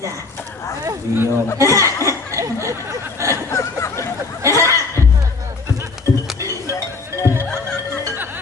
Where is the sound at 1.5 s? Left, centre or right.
Right.